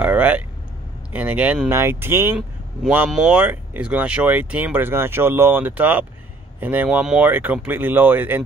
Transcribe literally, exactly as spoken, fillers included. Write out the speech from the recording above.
All right, and again, nineteen. One more, it's gonna show eighteen, but it's gonna show low on the top. And then one more, it completely low. And